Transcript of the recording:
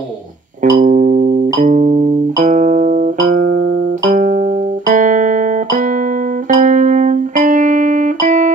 (no speech)